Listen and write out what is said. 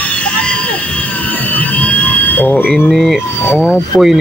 Oh, ini apa ini?